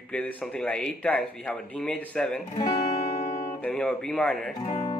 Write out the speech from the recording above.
Play this something like 8 times. We have a D major 7, then we have a B minor,